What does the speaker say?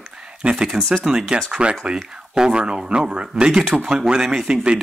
And if they consistently guess correctly over and over and over, they get to a point where they may think they